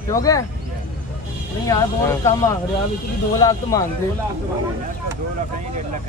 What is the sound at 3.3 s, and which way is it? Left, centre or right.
Speech, centre.